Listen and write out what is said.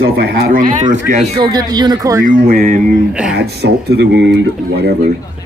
I had her on the first guess. Go get the unicorn. You win. Add salt to the wound, whatever.